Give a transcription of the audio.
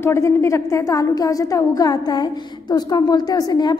थोड़े दिन भी रखते हैं तो आलू क्या हो जाता है, उगा आता है, तो उसको हम बोलते हैं उसे नया।